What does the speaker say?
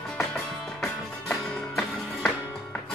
(no speech)